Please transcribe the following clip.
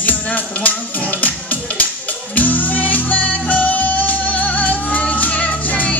You're not the one for me. Big black holes in a cherry tree.